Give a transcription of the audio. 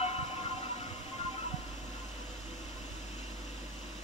(no speech)